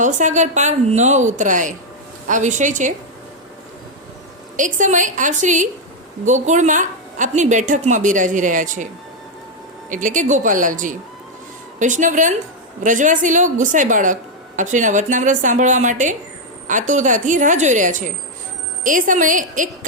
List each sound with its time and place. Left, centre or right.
0.0 s a woman's voice: right
4.5 s a woman's voice: right
9.9 s a woman's voice: right